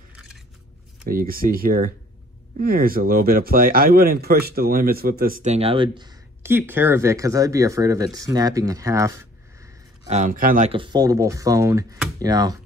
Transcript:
But you can see here, there's a little bit of play. I wouldn't push the limits with this thing. I would keep care of it because I'd be afraid of it snapping in half. Kind of like a foldable phone, you know.